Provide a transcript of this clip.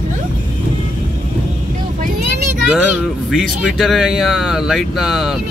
દર 20 મીટરે અહીંયા લાઇટના.